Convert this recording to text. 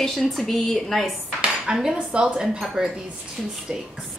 To be nice. I'm going to salt and pepper these two steaks.